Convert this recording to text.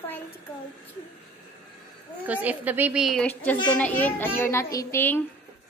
Want to go to. Because if the baby, you're just gonna eat and you're not eating,